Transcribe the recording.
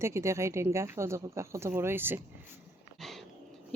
থাকি দেখাই ডেঙ্গা, ও দেখউক্কা কত বড় অইছে।